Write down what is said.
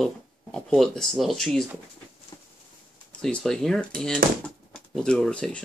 I'll pull up this little cheese plate here, and we'll do a rotation.